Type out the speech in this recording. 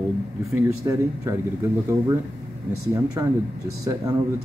Hold your finger steady, try to get a good look over it. And you see I'm trying to just set down over the